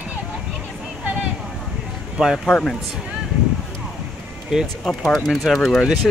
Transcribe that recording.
By apartments. It's apartments everywhere. This